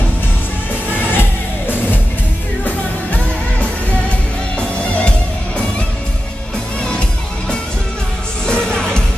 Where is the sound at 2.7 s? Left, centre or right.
Left.